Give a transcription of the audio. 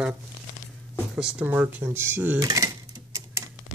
That customer can see.